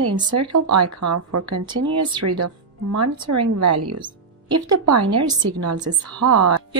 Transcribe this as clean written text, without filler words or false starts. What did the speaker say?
The encircled icon for continuous read of monitoring values. If the binary signals is high, you